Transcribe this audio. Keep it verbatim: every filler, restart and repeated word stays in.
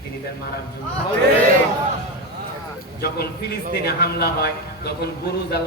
ফিলিস্তিনিদের মারার জন্য। যখন ফিলিস্তিনে হামলা হয় তখন বুরুজ।